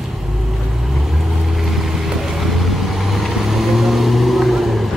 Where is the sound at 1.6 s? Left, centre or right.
Centre.